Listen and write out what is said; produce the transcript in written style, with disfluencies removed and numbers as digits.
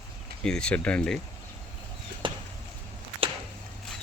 ఇది షెడ్ అండి.